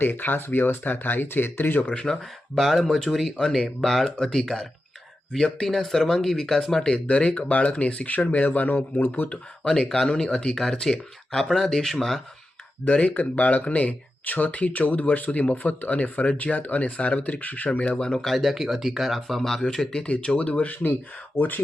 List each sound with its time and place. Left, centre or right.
0.0 s speech: left
1.8 s speech: centre
2.6 s speech: centre; by 9.3 s left
9.3 s speech: left; by 12.2 s centre
12.8 s speech: left
17.9 s speech: centre
18.3 s speech: centre; by 21.6 s left